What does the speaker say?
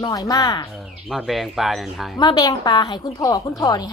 น้อยมา เออมาแบ่งปลานั่นให้ มาแบ่งปลาให้คุณพ่อคุณพ่อนี่